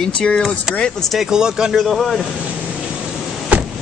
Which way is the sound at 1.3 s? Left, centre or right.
Centre.